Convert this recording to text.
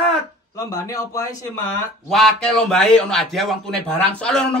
Lombane opo ae sih, Mak? Wake lombae ono hadiah uang tunai barang, soalnya ono.